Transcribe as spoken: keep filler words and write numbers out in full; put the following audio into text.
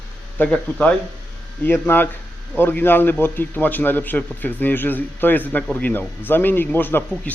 Tak jak tutaj. I jednak oryginalny błotnik, tu macie najlepsze potwierdzenie, że to jest jednak oryginał. Zamiennik można póki